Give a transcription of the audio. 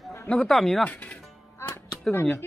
那个大米呢？这个米。